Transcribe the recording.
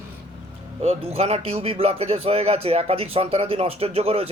দুখানা টিউবই ব্লকেজেস হয়ে গেছে, একাধিক সন্তানাদি নষ্টের যোগ রয়েছে।